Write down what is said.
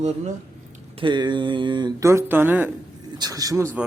4 tane çıkışımız var.